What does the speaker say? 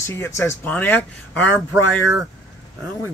See, it says Pontiac, Arnprior. Well, we